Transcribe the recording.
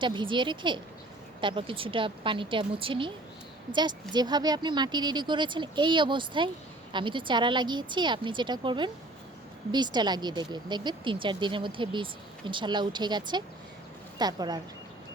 ভিজিয়ে রেখে তারপর কিছুটা পানিটা মুছে নিয়ে জাস্ট যেভাবে আপনি মাটি রেডি করেছেন এই অবস্থায়, আমি তো চারা লাগিয়েছি, আপনি যেটা করবেন বীজটা লাগিয়ে দেখবেন, দেখবেন 3-4 দিনের মধ্যে বীজ ইনশাল্লাহ উঠে গেছে। তারপর আর